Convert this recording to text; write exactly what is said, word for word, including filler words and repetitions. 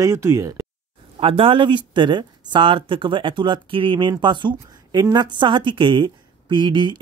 යුතුය. අදාළ විස්තර සාර්ථකව ඇතුළත් කිරීමෙන් පසු එන්නත් සහතිකයේ P D.